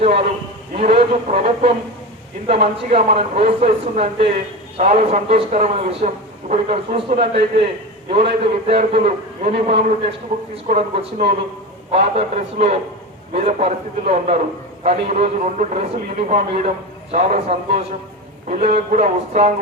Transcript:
వాళ్ళు ఈ రోజు ప్రభుత్వం ఇంత మంచిగా మనం ప్రోత్సహిస్తుందంటే చాలా సంతోషకరమైన విషయం. ఇప్పుడు ఇక్కడ చూస్తున్నట్లయితే ఎవరైతే విద్యార్థులు యూనిఫామ్లు, టెక్స్ట్ బుక్ తీసుకోవడానికి వచ్చిన వాళ్ళు పాత డ్రెస్ లో వేరే పరిస్థితుల్లో ఉన్నారు. కానీ ఈ రోజు రెండు డ్రెస్సులు యూనిఫామ్ వేయడం చాలా సంతోషం. పిల్లలకు కూడా ఉత్సాహంగా.